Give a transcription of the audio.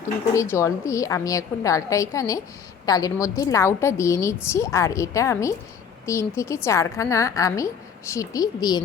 নতুন করে জল দিয়ে আমি এখন ডালটা এখানে ডালের মধ্যে লাউটা দিয়ে নিচ্ছি। আর এটা আমি 3 থেকে 4খানা আমি সিটি দিয়ে।